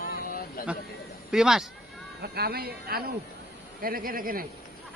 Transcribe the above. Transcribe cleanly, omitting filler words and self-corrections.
Piye, Mas? Rekame anu kene kene kene.